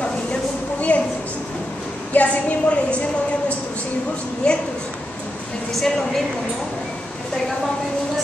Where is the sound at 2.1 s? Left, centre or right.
Left.